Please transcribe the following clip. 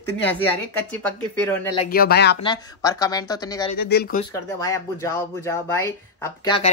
इतनी हंसी आ रही है, कच्ची पक्की फिर होने लगी हो भाई आपने। पर कमेंट तो इतनी करी थी, दिल खुश कर दिया भाई। अब्बू जाओ अब्बू जाओ भाई, अब क्या करें।